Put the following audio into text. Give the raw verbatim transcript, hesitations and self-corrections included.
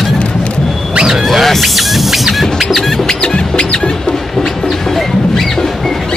Yes.